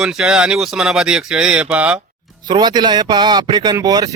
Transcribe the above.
दोन शेळ्या आणि उस्मानाबादी एक शेळी. हे पहा, सुरुवातीला हे पहा, आफ्रिकन बोअर.